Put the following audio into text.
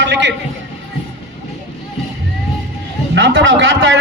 ಲಿಖಿತ್. ನಂತರ ನಾವು ಕಾಣ್ತಾ.